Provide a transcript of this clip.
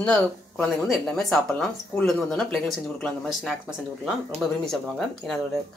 சின்ன குழந்தைங்க வந்து எல்லாமே சாப்பிட்லாம். ஸ்கூல்லேருந்து வந்தோன்னா பிள்ளைங்களுக்கு செஞ்சு கொடுக்கலாம். அந்த மாதிரி ஸ்நாக்ஸ் மாதிரி செஞ்சு கொடுக்கலாம். ரொம்ப விரும்பி சாப்பிடுவாங்க. ஏன்னா அதோட